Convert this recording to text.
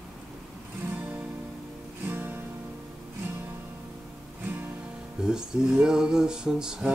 If the elephants